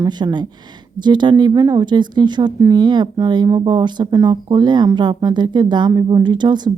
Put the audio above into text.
সমস্যা নাই। যেটা নেবেন ওইটা স্ক্রিনশট নিয়ে আপনারা ইমো বা হোয়াটসঅ্যাপে নক করলে আমরা আপনাদেরকে দাম এবং ডিটেলস।